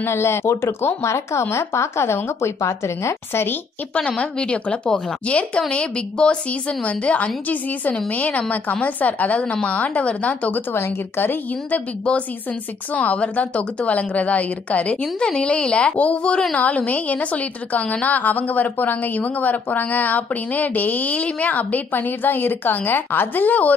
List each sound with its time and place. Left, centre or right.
0.0 s speech: left
4.2 s a woman's voice: centre
10.7 s a woman's voice: left
11.7 s a woman's voice: centre